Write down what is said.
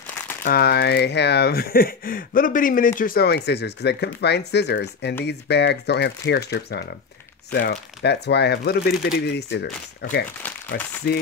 I have little bitty miniature sewing scissors because I couldn't find scissors, and these bags don't have tear strips on them. So that's why I have little bitty bitty bitty scissors. Okay, let's see.